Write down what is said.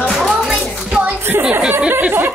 Oh my God.